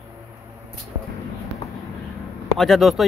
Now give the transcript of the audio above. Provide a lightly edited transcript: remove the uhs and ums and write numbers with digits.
अच्छा दोस्तों,